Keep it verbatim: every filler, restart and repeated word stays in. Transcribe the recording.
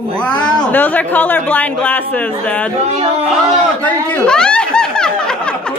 Wow. Those are colorblind glasses, Dad. Oh, thank you.